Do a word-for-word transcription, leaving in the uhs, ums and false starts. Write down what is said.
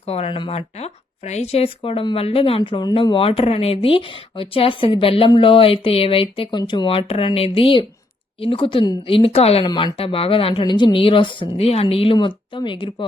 చేసుకోవాలన్నమాట. ఫ్రై చేసుకోవడం వల్ల దాంట్లో ఉన్న వాటర్ అనేది వచ్చేస్తుంది. బెల్లంలో అయితే ఏవైతే కొంచెం వాటర్ అనేది ఇనుకుతుంది, ఇనుకాలన్నమాట బాగా. దాంట్లో నుంచి నీరు వస్తుంది. ఆ నీళ్ళు మొత్తం ఎగిరిపో.